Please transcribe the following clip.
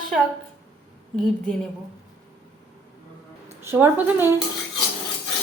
শাক গিট দিয়ে নেব। সবার প্রথমে।